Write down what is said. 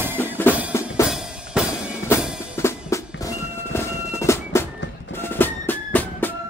(no speech)